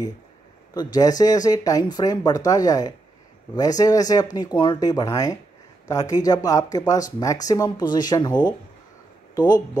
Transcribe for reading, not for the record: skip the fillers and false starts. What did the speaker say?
तो जैसे जैसे टाइम फ्रेम बढ़ता जाए वैसे वैसे अपनी क्वांटिटी बढ़ाएं, ताकि जब आपके पास मैक्सिमम पोजीशन हो तो।